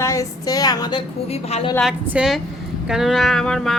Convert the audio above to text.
এসছে, আমাদের খুবই ভালো লাগছে, কেননা আমার মা।